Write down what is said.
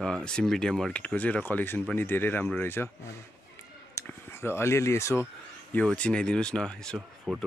Cymbidium अर्किडको चाहिँ, र collection पनि धेरै राम्रो रहेछ। र अलिअलि यसो यो चिनाइदिनुहोस् न यसो फोटो।